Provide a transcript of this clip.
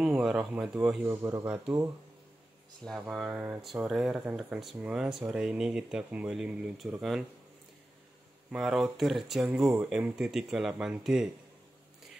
Warahmatullahi wabarakatuh. Selamat sore rekan-rekan semua. Sore ini kita kembali meluncurkan Marauder Django MD38D.